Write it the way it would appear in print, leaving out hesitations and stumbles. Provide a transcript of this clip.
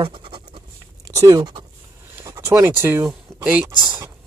2, 22, 8.